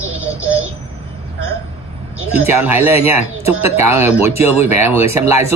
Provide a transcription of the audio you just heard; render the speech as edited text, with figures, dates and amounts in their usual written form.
Xin chào anh Hải Lê nha. Chúc tất cả mọi người buổi trưa vui vẻ, mọi người xem live.